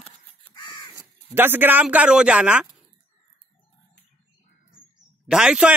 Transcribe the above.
10 ग्राम का रोजाना 250।